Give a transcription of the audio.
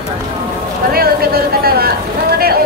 豆を受け取る方はその場で。